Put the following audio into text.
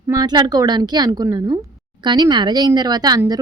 మాట్లాడుకోవడానికి అనుకున్నాను. కానీ మ్యారేజ్ అయిన తర్వాత అందరూ.